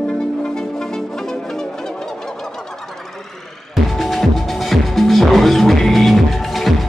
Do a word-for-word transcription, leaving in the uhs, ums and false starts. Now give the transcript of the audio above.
So as we.